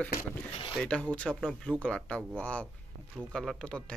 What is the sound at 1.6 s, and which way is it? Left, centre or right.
Speech, centre.